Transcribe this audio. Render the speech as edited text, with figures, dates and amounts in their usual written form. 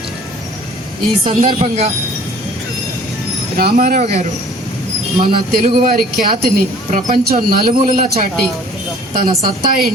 ఈ సందర్భంగా రామారావు గారు మన తెలుగువారి ఖ్యాతిని ప్రపంచం నలుమూలలా చాటి తన సత్తా.